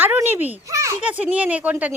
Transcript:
আরও নিবি? ঠিক আছে, নিয়ে নে, কোনটা।